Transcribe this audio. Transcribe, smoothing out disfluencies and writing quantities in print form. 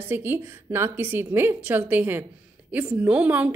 जैसे कि नाक की सीध में चलते हैं। If no mountain.